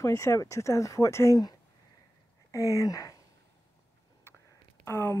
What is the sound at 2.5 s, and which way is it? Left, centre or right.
Speech, left.